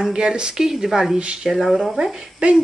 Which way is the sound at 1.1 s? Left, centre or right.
Right.